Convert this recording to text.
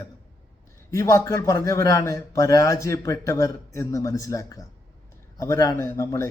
ഈ വാക്കുകൾ പറഞ്ഞവരാണ് പരാജയപ്പെട്ടവർ എന്ന് മനസ്സിലാക്കുക. അവരാണ് നമ്മളെ.